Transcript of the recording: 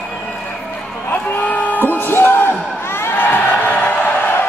Končíme!